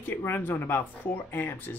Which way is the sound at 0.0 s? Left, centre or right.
Left.